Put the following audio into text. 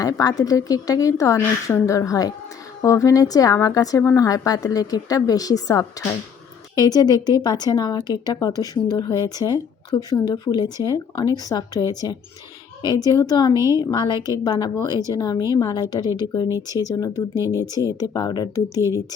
পাতিলের কেকটা কিন্তু অনেক সুন্দর হয়। ওভেনের চেয়ে আমার কাছে মনে হয় পাতিলের কেকটা বেশি সফট হয়। এই যে দেখতেই পাচ্ছেন আমার কেকটা কত সুন্দর হয়েছে, খুব সুন্দর ফুলেছে, অনেক সফট হয়েছে। এই যেহেতু আমি মালাই কেক বানাবো, এই জন্য আমি মালাইটা রেডি করে নিচ্ছি। এই জন্য দুধ নিয়ে নিয়েছি, এতে পাউডার দুধ দিয়ে দিচ্ছি।